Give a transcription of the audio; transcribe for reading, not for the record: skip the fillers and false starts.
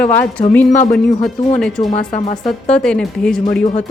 જમીનમાં બન્યું હતું અને ચોમાસામાં સતત એને ભેજ મળ્યો હતો.